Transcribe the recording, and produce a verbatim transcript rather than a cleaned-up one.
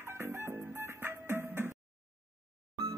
(no speech)